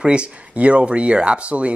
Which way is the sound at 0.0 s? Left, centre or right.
Right.